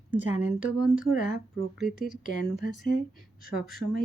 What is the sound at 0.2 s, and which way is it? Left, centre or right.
Speech, left.